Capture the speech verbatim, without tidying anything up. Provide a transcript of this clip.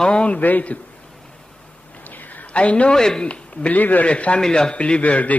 Own way to. I know a believer, a family of believers, they